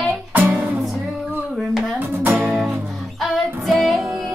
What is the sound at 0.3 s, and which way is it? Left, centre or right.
Music, right.